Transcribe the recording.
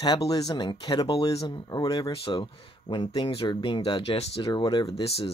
Metabolism and catabolism or whatever. So when things are being digested or whatever, this is